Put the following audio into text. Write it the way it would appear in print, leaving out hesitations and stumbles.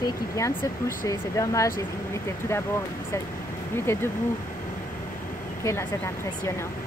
Qui vient de se coucher, c'est dommage, il était tout d'abord, il était debout. C'est impressionnant.